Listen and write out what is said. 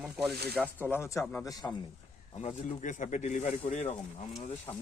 কোয়ালিটির গাছ তোলা হচ্ছে আপনাদের সামনে। আমরা যে লুকে ছাপে ডেলিভারি করি এরকম না, আপনাদের সামনে।